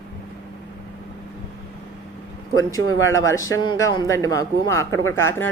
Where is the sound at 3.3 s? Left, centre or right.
Centre.